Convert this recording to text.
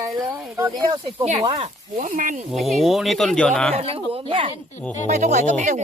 เลย ต้นเดียว10 กว่าหัว หัวมัน โอ้โห นี่ต้นเดียวนะ หัวมัน โอ้โห ไปตรงไหนก็มีแต่หัว